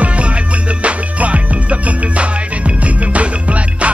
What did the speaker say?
When the lyrics rise, step up inside and you leaving with a black eye.